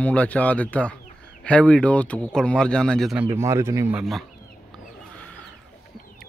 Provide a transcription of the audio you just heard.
مولا چا دتا۔ ہیوی ڈوز تو ککڑ مر جانا، جتنا بیماری تو نہیں مرنا۔